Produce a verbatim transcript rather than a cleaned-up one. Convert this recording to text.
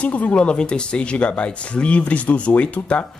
cinco vírgula noventa e seis gigabytes livres dos oito, tá?